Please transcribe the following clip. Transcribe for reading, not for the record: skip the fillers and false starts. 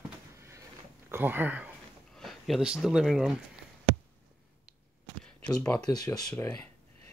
Car. Yeah, this is the living room. Just bought this yesterday.